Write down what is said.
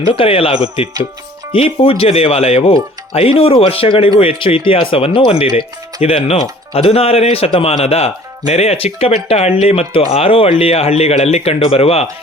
ಎಂದು ಕರೆಯಲಾಗುತ್ತಿತ್ತು. ಈ ಪೂಜ್ಯ ದೇವಾಲಯವು 500 ವರ್ಷಗಳಿಗೂ ಹೆಚ್ಚು ಇತಿಹಾಸವನ್ನು ಹೊಂದಿದೆ. ಇದನ್ನು 16ನೇ ಶತಮಾನದ ನೆರೆಯ ಚಿಕ್ಕಬೆಟ್ಟಹಳ್ಳಿ ಮತ್ತು ಆರೋಹಳ್ಳಿಯ ಹಳ್ಳಿಗಳಲ್ಲಿ ಕಂಡುಬರುವ.